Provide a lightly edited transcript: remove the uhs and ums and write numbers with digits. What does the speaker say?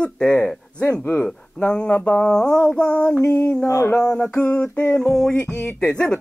って全部ナンバーワンにならなくてもいいって全部。